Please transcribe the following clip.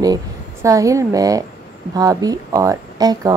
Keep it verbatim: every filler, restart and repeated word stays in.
ने। साहिल, मैं, भाभी और अहकाम।